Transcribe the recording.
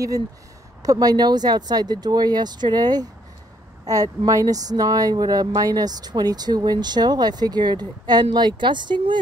Even put my nose outside the door yesterday at -9 with a minus 22 wind chill. I figured, and like gusting